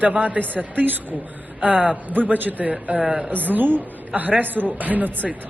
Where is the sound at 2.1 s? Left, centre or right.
Right.